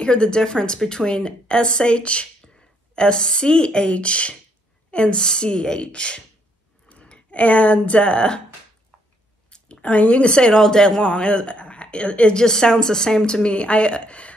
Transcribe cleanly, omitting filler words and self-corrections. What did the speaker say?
Hear the difference between SH, SCH, and CH. And I mean, you can say it all day long. It just sounds the same to me.